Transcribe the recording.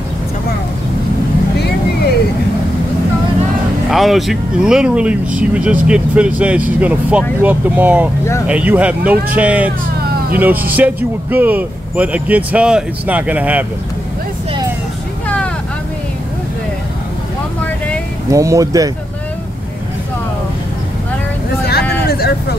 Tomorrow. Period. I don't know. She was just getting finished saying she's gonna fuck you up tomorrow, and you have no chance. You know, she said you were good, but against her, it's not gonna happen. Listen, she got, I mean, what is it? One more day. One more day. To live. So let her enjoy Listen, I've been on this earth for a